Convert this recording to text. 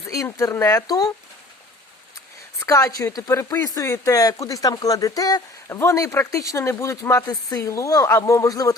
З інтернету скачуєте, переписуєте, кудись там кладете, вони практично не будуть мати силу, або, можливо,